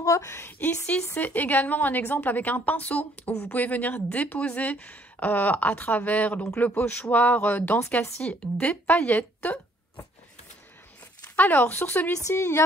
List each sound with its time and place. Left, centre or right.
0.0 s a woman's voice: left
0.3 s speech: left
0.6 s a woman's voice: left
11.3 s a woman's voice: left
12.3 s speech: left